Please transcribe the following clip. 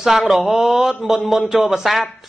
សង្ឃរហូតមុនចូលភាសា។